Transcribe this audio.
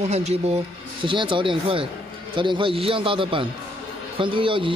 焊接波，首先找两块一样大的板，宽度要一。